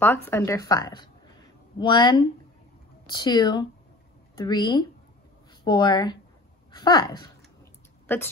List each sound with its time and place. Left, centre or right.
0.0 s a woman's voice: centre